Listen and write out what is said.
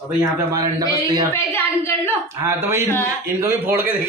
अब यहाँ पे हमारा अंडा बस तैयार। पहचान कर लो। हाँ तो भाई इनको भी फोड़ के।